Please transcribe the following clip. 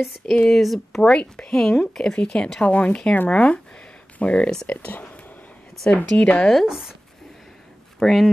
This is bright pink, if you can't tell on camera. Where is it? It's Adidas. Brand